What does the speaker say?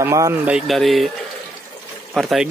Baik dari Partai.